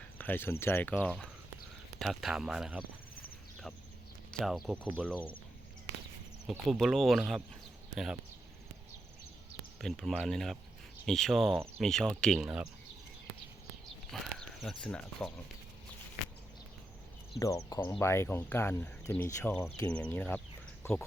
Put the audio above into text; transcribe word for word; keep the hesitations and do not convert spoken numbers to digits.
ใครสนใจก็ ทักถามมานะครับ กับ เจ้าโคโคโบโล โคโคโบโลนะครับนะครับ เป็นประมาณนี้นะครับ มีช่อมีช่อกิ่งนะครับ ลักษณะของ ดอกของใบของก้านจะมีช่อกิ่งอย่างนี้นะครับโคโค